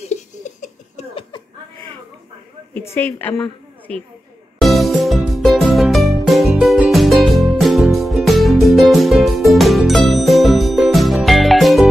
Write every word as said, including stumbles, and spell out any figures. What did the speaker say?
It's safe, Ama. Safe.